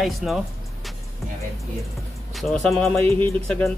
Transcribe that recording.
Guys, no? Red ear. So sa mga mahihilig sa ganito,